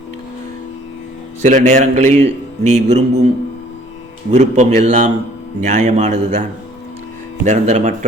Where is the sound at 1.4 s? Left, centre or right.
Right.